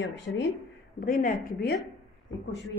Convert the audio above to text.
120. بغيناه كبير يكون شوية.